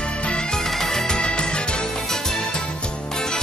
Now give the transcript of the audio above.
(no speech)